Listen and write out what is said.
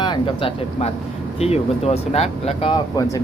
านกำจัดเห็บหมัดที่อยู่บนตัวสุนัข แล้วก็ควรจะ